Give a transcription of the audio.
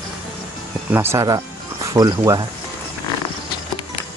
इतना सारा फूल हुआ है।